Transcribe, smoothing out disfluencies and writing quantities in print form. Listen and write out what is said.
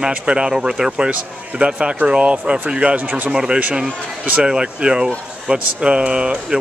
Match played out over at their place. Did that factor at all for you guys in terms of motivation to say, like, let's